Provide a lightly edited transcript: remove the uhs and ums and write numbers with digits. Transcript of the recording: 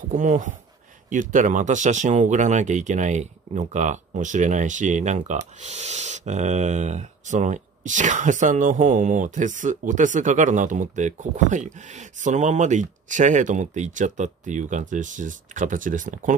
ここも言ったらまた写真を送らなきゃいけないのかもしれないし、なんか、その、石川さんの方もお手数かかるなと思って、ここはそのまんまで行っちゃえと思って行っちゃったっていう形ですね。この